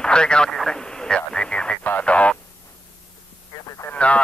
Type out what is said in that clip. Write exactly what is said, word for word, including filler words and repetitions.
Say again what you say? Yeah, G P C five to halt. Yes, it's in uh,